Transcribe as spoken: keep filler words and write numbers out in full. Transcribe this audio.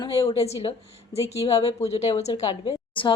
হয়ে উঠেছিল যে কিভাবে পুজোটা এবছর কাটবে। সব।